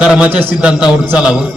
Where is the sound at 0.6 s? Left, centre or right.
Centre.